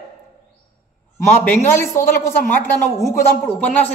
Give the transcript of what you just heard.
మా బెంగాలీ సోదరుల కోసం మాట్లాడిన ఊకదంపుడు ఉపన్యాసం.